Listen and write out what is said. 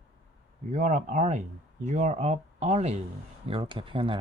You are up early. You are up early. 이렇게 표현을.